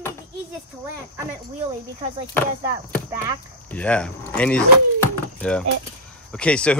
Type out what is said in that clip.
Be the easiest to land. I meant wheelie because like he has that back. Yeah, and he's, yeah. Okay, so.